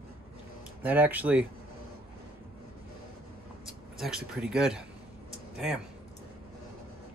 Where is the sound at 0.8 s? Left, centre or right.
Centre.